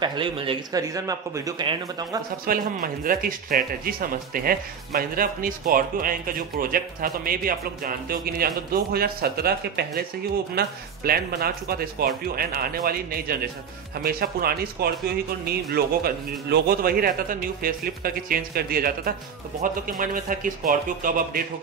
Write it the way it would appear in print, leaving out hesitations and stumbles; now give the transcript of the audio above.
पहले भी मिल जाएगी। इसका रीजन मैं आपको वीडियो के एंड में बताऊंगा। सबसे पहले हम महिंद्रा की स्ट्रेटजी समझते हैं। महिंद्रा अपनी स्कॉर्पियो एन का जो प्रोजेक्ट था, तो मैं भी आप लोग जानते हो कि नहीं जानते, 2017 के पहले से ही वो अपना प्लान बना चुका था स्कॉर्पियो एन आने वाली नई जनरेशन। हमेशा पुरानी स्कॉर्पियो ही को न्यू लोगो तो वही रहता था, न्यू फेसलिफ्ट करके चेंज कर दिया जाता था। तो बहुत लोग के मन में था कि स्कॉर्पियो कब अपडेट।